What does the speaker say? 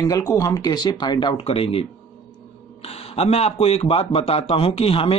Angle को हम कैसे फाइंड आउट करेंगे। अब मैं आपको एक बात बताता हूं कि हमें